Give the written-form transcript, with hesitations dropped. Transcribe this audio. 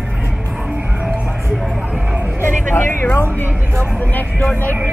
Can't even hear your own music over the next door neighbor's.